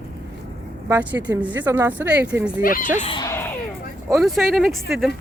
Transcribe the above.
Bahçeyi temizleyeceğiz. Ondan sonra ev temizliği yapacağız. Onu söylemek istedim.